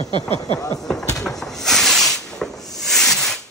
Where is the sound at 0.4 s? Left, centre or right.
Left.